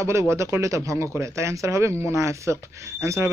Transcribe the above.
বলে ওয়াদা করলে তা ভঙ্গ করে, তাই অ্যান্সার হবে মুনাফিক। অ্যান্সার হবে।